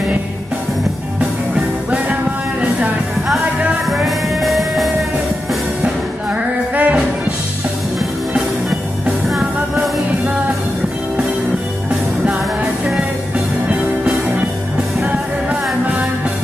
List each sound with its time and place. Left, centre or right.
3.9 s music: centre
6.3 s music: centre
13.7 s music: centre